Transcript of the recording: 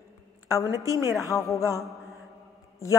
अवनति में रहा होगा।